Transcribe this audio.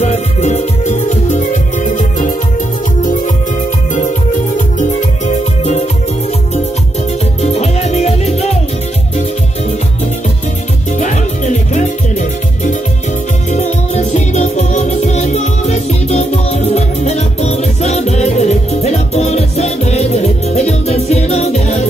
Oye, Miguelito, cántele, cántele. Pobrecito, pobre soy, pobrecito, pobre soy, en la pobreza me veré, en la pobreza me veré, el Dios del cielo me.